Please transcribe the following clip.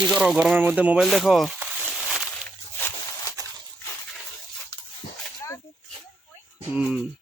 কি করো গরমের মধ্যে মোবাইল দেখো? হুম।